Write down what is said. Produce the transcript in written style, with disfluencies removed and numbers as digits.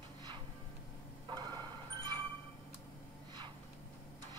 (no speech)